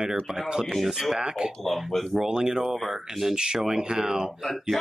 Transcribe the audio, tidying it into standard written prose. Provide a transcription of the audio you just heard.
By clipping this back, rolling it over, and then showing how you're